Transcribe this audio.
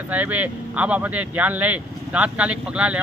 સાહેબે આ બાબતે ધ્યાન લઈ તાત્કાલિક પગલાં લેવા.